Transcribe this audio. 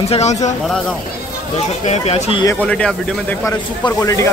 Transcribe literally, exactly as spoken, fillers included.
कौन सा गाँव से? बड़ा गाँव। देख सकते हैं प्याज की ये क्वालिटी आप वीडियो में देख पा रहे हैं, सुपर क्वालिटी का।